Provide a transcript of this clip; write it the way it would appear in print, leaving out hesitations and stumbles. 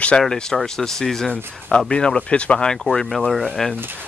Saturday starts this season, being able to pitch behind Corey Miller and